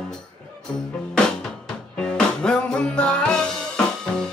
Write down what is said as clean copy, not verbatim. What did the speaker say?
When the night.